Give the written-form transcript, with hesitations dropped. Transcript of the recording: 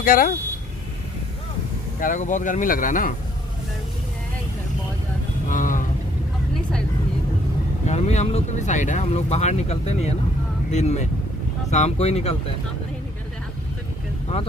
कह रहा को बहुत गर्मी लग रहा है ना? गर्मी है इधर बहुत ज़्यादा। हाँ, अपनी साइड भी है गर्मी, हम लोग की भी साइड है। हम लोग बाहर निकलते नहीं है ना। दिन में, शाम को ही निकलते हैं। हम नहीं निकलते, आप तो निकलते। हाँ। तो।